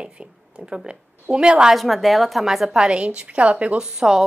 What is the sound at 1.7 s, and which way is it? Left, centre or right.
Speech, centre.